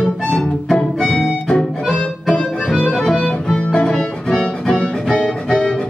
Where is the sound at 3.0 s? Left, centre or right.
Centre.